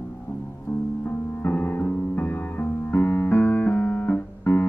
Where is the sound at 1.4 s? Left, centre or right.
Left.